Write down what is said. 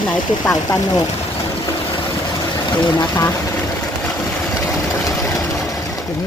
ไหนภูเต่าตะหนก ดูนะคะ ถึง